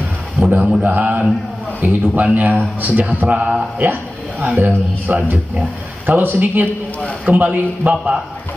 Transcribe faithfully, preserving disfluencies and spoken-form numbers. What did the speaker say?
Mudah-mudahan kehidupannya sejahtera ya. Dan selanjutnya. Kalau sedikit kembali Bapak.